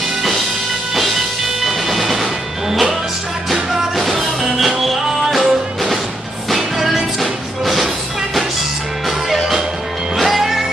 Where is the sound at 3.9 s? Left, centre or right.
Centre.